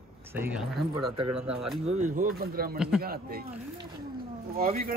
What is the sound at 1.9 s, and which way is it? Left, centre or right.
Speech, right.